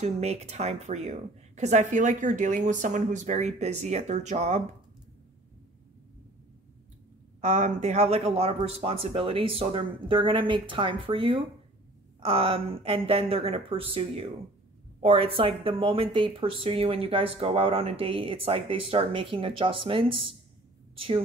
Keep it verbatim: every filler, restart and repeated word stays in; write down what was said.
To make time for you. Because I feel like you're dealing with someone who's very busy at their job. Um, they have like a lot of responsibilities, so they're, they're gonna make time for you. Um, and then they're gonna pursue you. Or it's like the moment they pursue you and you guys go out on a date, it's like they start making adjustments to